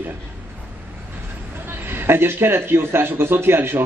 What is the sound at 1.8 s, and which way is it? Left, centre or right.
A man's voice, right.